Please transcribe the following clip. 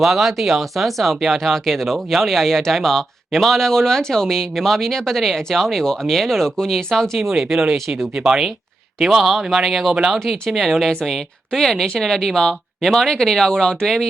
ဘာကသိအောင်စွမ်းဆောင်ပြထားခဲ့သလိုရောက်လျာရက်တိုင်းမှာမြန်မာအလံကိုလွှမ်းခြုံပြီးမြန်မာပြည်နဲ့ပတ်သက်တဲ့အကြောင်းတွေကိုအမြဲလိုလိုကူညီစောင့်ကြည့်မှုတွေပြုလုပ်လေ့ရှိသူဖြစ်ပါတယ်။ဒေဝဟာမြန်မာနိုင်ငံကိုဘယ်လောက်ထိချစ်မြတ်လို့လဲဆိုရင်သူ့ရဲ့ nationality မှာမြန်မာနဲ့ကနေဒါကိုတောင်တွဲပြီး